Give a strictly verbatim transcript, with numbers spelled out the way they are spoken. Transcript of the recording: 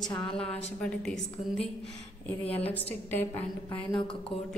చాలా ఆశపడి తీసుకుంది. ఇది elastic type and పైన ఒక కోట్.